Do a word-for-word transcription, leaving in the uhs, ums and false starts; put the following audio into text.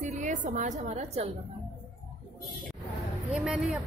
इसीलिए समाज हमारा चल रहा है। ये मैंने।